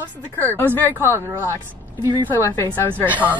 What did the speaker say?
Close to the curb. I was very calm and relaxed. If you replay my face, I was very calm.